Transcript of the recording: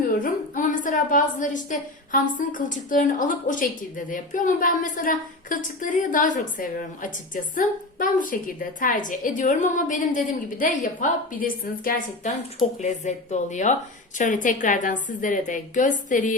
Ama mesela bazıları işte hamsinin kılçıklarını alıp o şekilde de yapıyor. Ama ben mesela kılçıklarıyla daha çok seviyorum açıkçası. Ben bu şekilde tercih ediyorum ama benim dediğim gibi de yapabilirsiniz. Gerçekten çok lezzetli oluyor. Şöyle tekrardan sizlere de göstereyim.